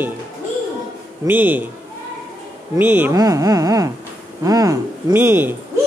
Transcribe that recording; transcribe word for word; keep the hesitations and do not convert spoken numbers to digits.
Mi. Mi. M. M. M. Mi.